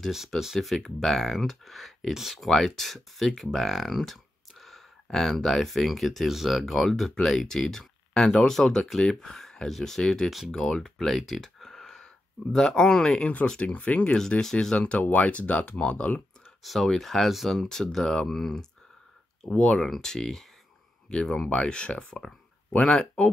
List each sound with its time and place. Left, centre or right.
0.1 s speech: centre; by 14.1 s left
14.4 s speech: centre
14.8 s speech: left
16.6 s speech: centre
17.6 s speech: centre
19.4 s speech: centre